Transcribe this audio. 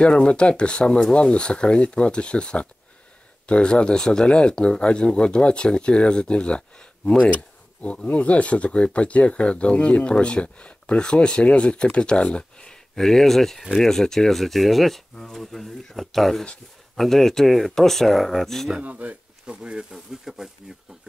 Первом этапе самое главное — сохранить маточный сад. То есть жадность одоляет, но один год-два черенки резать нельзя. Мы, ну, знаешь, что такое ипотека, долги и прочее. Пришлось резать капитально. Резать, резать, резать, резать. А, вот они, видишь, так. Андрей, ты просто Мне надо, чтобы это выкопать, мне потом.